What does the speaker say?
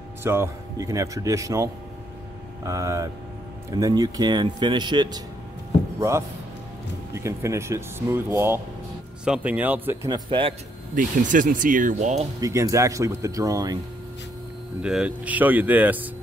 So you can have traditional, and then you can finish it rough. You can finish it smooth wall. Something else that can affect the consistency of your wall begins actually with the drawing. And to show you this,